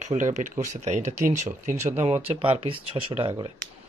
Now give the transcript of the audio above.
ফুল টাকা পেড করছে তাই। এটা 300, 300 দাম হচ্ছে পার পিস 600 টাকা করে।